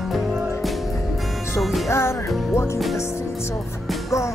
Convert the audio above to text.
So we are walking the streets of Gong.